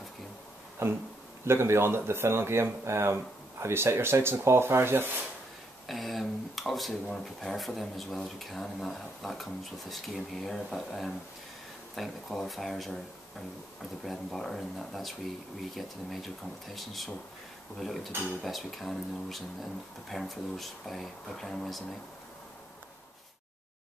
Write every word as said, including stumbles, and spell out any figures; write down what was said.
Game. And looking beyond the, the Finland game, um, have you set your sights on qualifiers yet? Um, obviously we want to prepare for them as well as we can, and that that comes with this game here. But um, I think the qualifiers are, are, are the bread and butter, and that, that's where we, we get to the major competitions. So we'll be looking to do the best we can in those and, and preparing for those by, by playing Wednesday night.